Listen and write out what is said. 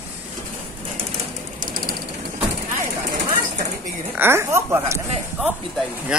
Ayo gak ada masker di pinggir. Hah? Apa gak kena kopi ta ini?